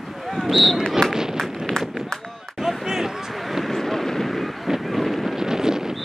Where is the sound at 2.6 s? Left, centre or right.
Centre.